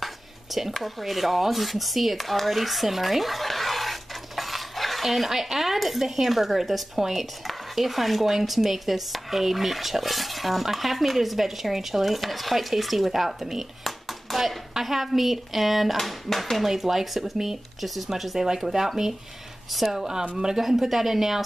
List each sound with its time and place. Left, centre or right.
0.0 s a sound: centre
0.8 s speech: centre
13.8 s a sound: centre
14.7 s speech: centre
16.6 s speech: centre
20.3 s speech: right
20.6 s speech: centre